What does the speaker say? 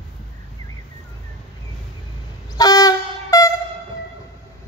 (no speech)